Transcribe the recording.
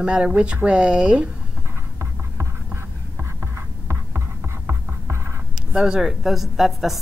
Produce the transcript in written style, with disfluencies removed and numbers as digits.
Matter which way, that's the